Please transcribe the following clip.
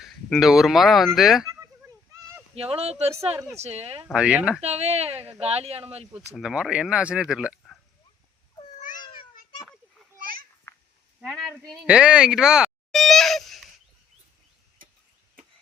இந்த ஒரு மரம் வந்து எவ்வளவு பெருசா இருந்துச்சு. அது என்ன? எடுத்தாவே காலியான மாதிரி போச்சு. இந்த மரம் என்ன ஆச்சுன்னே தெரியல. வேணா இருக்கு. ஏய், இங்கிட்டு வா.